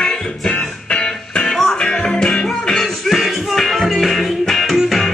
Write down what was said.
Walk the streets for money.